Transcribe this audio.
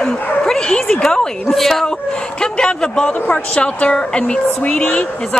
Pretty easy going. Yeah. So come down to the Boulder Park Shelter and meet Sweetie, his